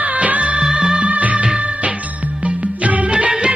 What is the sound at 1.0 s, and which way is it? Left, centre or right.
Music of bollywood, right.